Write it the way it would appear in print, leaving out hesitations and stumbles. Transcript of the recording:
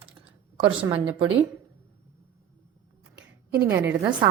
കുറച്ച് മഞ്ഞൾപ്പൊടി. ഇനി ഞാനിടുന്ന